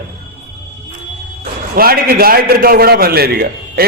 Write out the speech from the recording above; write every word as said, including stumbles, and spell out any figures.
వాడికి గాయత్రితో కూడా పని లేదు ఇక.